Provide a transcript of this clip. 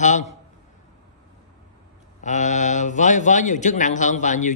Hơn, với nhiều chức năng hơn và nhiều.